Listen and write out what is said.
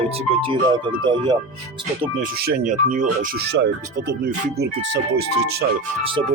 Тебя теряю, когда я бесподобные ощущения от нее ощущаю, бесподобную фигуру перед собой встречаю, с собой.